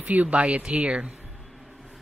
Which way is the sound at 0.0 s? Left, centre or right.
Right.